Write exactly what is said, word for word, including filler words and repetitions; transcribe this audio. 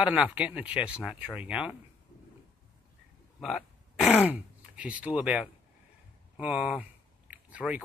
Hard enough getting a chestnut tree going, but she's still about oh, three.